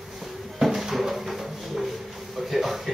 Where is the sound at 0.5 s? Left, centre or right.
Centre.